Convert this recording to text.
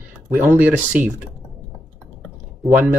We only received 1